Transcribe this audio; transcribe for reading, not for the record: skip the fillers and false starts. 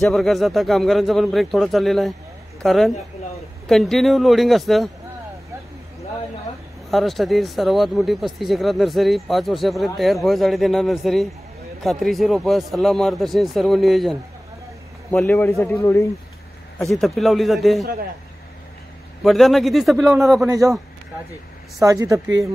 अशा प्रकारचा आता कामगारांचा पण ब्रेक थोडा चाललेला आहे, कारण कंटिन्यू लोडिंग असतं. महाराष्ट्रातील सर्वात मोठी 35 एकरात नर्सरी, 5 वर्षापर्यंत तयार फळझाडे देणार नर्सरी, खात्रीची रोपं, सल्ला मार्गदर्शन, सर्व नियोजन. मल्लेवाडीसाठी लोडिंग अशी थप्पी लावली जाते. बडद्यांना कितीच थप्पी लावणार आपण याच्यावर? सहाची थप्पी.